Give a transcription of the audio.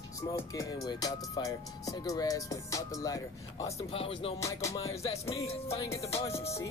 Smoking without the fire, cigarettes without the lighter. Austin Powers, no Michael Myers, that's me. If I ain't get the bars, you see.